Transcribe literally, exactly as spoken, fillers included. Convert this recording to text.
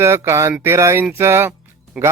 कान तेरा इंच.